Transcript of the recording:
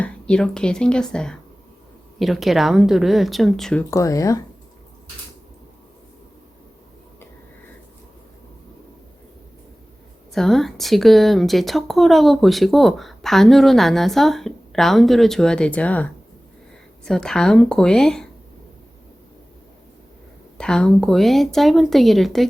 이렇게 생겼어요. 이렇게 라운드를 좀 줄 거예요. 그래서 지금 이제 첫 코라고 보시고 반으로 나눠서 라운드를 줘야 되죠. 그래서 다음 코에 짧은뜨기를 뜰.